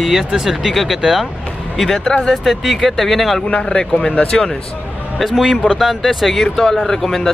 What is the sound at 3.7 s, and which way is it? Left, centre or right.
Speech, centre.